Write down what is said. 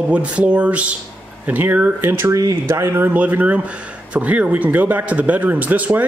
Wood floors, and here, entry, dining room, living room. From here, we can go back to the bedrooms this way.